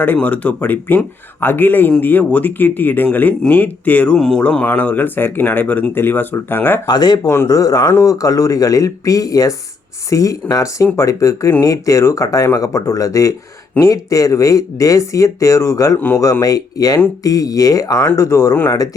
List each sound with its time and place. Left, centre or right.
0.0 s speech: left
4.1 s speech: centre; by 6.7 s left
6.8 s speech: left
7.4 s speech: left